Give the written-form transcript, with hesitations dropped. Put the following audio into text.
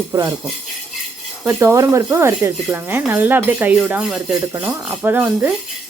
சூப்பராக இருக்கும். இப்போ துவரம் பருப்பு வறுத்து எடுத்துக்கலாங்க. நல்லா அப்படியே கை விடாமல் வறுத்து எடுக்கணும். அப்போ தான் வந்து